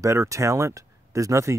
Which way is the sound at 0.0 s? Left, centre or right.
Right.